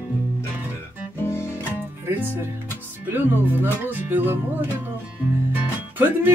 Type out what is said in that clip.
Тогда. Рыцарь сплюнул в навоз Беломорину, подмигнул.